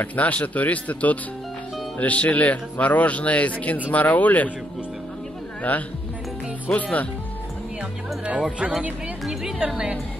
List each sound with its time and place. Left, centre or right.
0.0 s speech: left
5.6 s speech: left
9.2 s a woman's voice: centre